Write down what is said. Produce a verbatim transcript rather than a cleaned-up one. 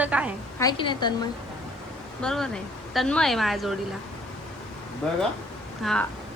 काय आहे की नाही तन्मय? बरोबर आहे, तन्मय आहे माझ्या जोडीला. बघा. हा.